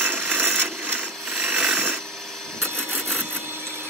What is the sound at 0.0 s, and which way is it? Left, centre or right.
Wood, right.